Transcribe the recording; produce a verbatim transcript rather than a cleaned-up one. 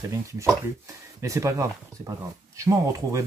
Très bien qu'il me suit plus. Mais c'est pas grave, c'est pas grave. Je m'en retrouverai.